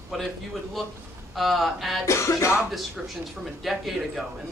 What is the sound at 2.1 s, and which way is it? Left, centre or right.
Music, left.